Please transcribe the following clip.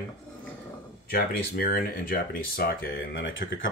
Japanese mirin and Japanese sake, and then I took a cup.